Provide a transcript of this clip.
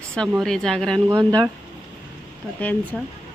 समोर आहे जागरण गोंधळ, तो त्यांचं.